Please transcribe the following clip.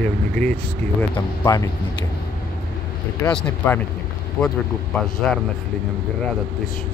Древнегреческий в этом памятнике. Прекрасный памятник подвигу пожарных Ленинграда.